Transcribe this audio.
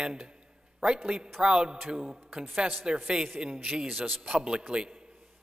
And rightly proud to confess their faith in Jesus publicly.